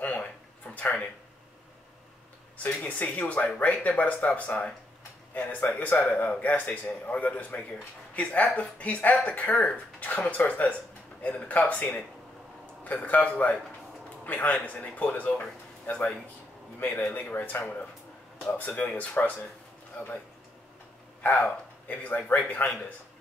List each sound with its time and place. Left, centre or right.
0.0 s a sound: left
2.5 s speech: left
15.9 s speech: left
17.1 s speech: left
21.2 s speech: left